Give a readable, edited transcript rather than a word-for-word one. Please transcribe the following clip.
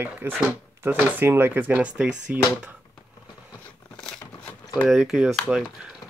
It doesn't seem like it's gonna stay sealed. So yeah, you can just like